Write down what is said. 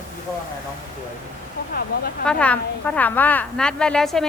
พี่เขาว่าไงน้องสวย เขาถามว่ามาทำ เขาถามว่านัดไว้แล้วใช่ไหม